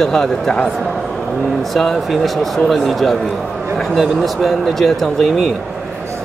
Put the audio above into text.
هذا التعافي، نساهم في نشر الصورة الإيجابية. إحنا بالنسبة لنا جهة تنظيمية.